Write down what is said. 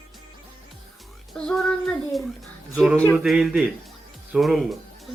Zorunlu değil. Zorunlu değil değil. Zorunlu.